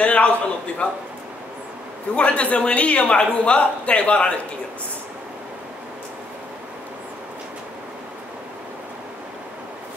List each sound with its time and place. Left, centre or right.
0.0 s a man's voice: left
2.1 s a man's voice: left